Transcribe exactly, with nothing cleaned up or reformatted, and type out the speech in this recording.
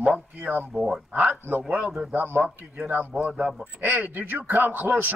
Monkey on board. How in the world did that monkey get on board that boat? Hey, did you come closer?